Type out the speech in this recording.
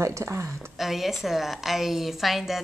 Like to add? Yes, I find that.